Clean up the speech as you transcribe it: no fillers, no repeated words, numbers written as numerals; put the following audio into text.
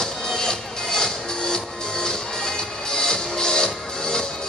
(no speech)